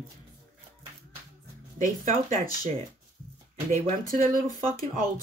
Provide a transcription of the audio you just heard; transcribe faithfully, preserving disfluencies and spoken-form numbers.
They felt that shit. And they went to their little fucking altar.